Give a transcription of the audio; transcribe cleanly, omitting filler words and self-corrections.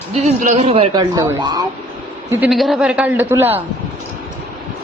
दीदीने तुला घराबाहेर काढलं होय? दीदीने घराबाहेर काढलं तुला.